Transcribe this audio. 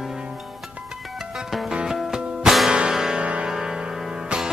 (no speech)